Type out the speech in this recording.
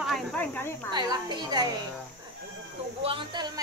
Ai, empai kali mana. Ai laki dai. Tubuang tel.